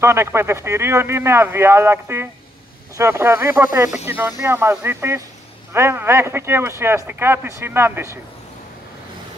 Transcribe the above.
Των εκπαιδευτηρίων είναι αδιάλακτη, σε οποιαδήποτε επικοινωνία μαζί της δεν δέχτηκε ουσιαστικά τη συνάντηση.